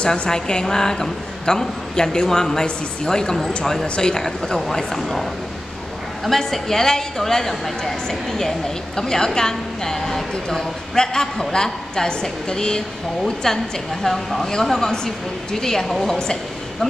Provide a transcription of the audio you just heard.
上晒鏡啦，咁人哋話唔係時時可以咁好彩嘅，所以大家都覺得好開心咯。咁咧食嘢咧，呢度咧就唔係淨係食啲野味，咁有一間叫做 Red Apple 咧，就係食嗰啲好真正嘅香港，有個香港師傅煮啲嘢好好食。咁。